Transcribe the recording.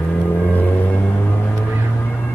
(no speech)